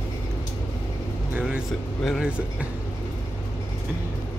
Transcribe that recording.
Where is it? Where is it?